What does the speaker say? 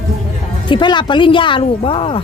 สิไปรับปริญญาลูกบ่